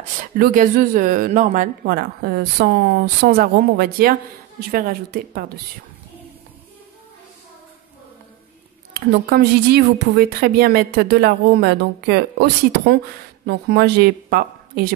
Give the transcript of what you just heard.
L'eau gazeuse normale, voilà, sans arôme on va dire. Je vais rajouter par-dessus. Donc comme j'ai dit, vous pouvez très bien mettre de l'arôme donc au citron. Donc moi j'ai pas et j'ai